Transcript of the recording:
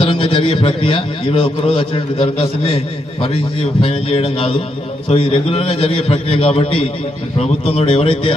నిరంతరంగా జరిగే ప్రక్రియ. ఈరోజు ఒక్కరోజు వచ్చినటువంటి దరఖాస్తునే పరీక్షించి ఫైనల్ చేయడం కాదు. సో ఇది రెగ్యులర్ గా జరిగే ప్రక్రియ కాబట్టి ప్రభుత్వం కూడా ఎవరైతే